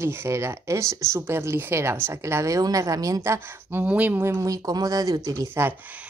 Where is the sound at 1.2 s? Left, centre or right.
Right.